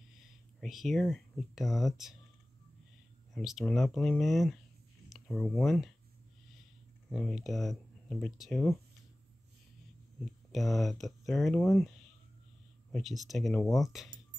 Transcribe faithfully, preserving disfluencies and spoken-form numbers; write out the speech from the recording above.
Right here, we got Mister Monopoly Man, number one. And we got number two. We got the third one, which is taking a walk.